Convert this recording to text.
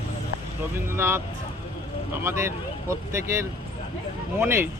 রবীন্দ্রনাথ আমাদের প্রত্যেকের মনে।